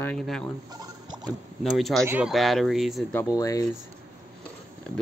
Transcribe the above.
In that one. No rechargeable batteries, double A's.